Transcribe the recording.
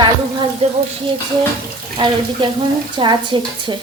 আলু ভাজতে বসিয়েছে, আর ওদিকে এখন চা ছেঁকছে।